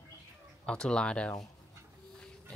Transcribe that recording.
Or to lie down.